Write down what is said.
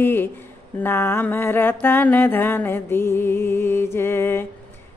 नाम रतन धन दीजे।